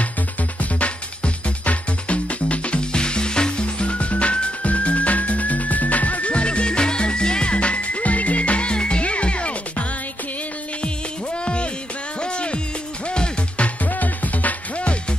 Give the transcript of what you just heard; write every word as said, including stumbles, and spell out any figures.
Outside of Sheila M C. Here we go. I can't live Hey, without hey, you. hey, hey, hey.